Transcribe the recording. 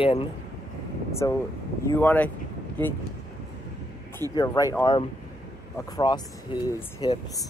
In. So you want to keep your right arm across his hips.